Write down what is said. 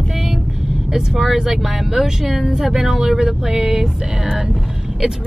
Thing as far as like my emotions have been all over the place, and it's